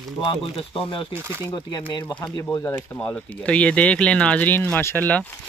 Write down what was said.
वहाँ गुलदस्तों में उसकी सिटिंग होती है मेन, वहाँ भी बहुत ज़्यादा इस्तेमाल होती है। तो ये देख लें नाजरीन माशाल्लाह।